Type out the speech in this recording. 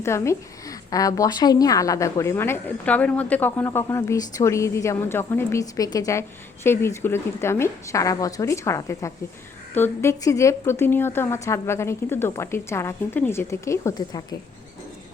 আমি বসাইনি আলাদা করে, মানে টবের মধ্যে কখনো কখনো বীজ ছড়িয়ে দিই, যেমন যখনই বীজ পেকে যায় সেই বীজগুলো কিন্তু আমি সারা বছরই ছড়াতে থাকি। তো দেখছি যে প্রতিনিয়ত আমার ছাদ বাগানে কিন্তু দোপাটির চারা কিন্তু নিজে থেকেই হতে থাকে।